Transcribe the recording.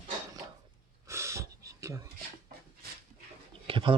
신기하네. 개판으로.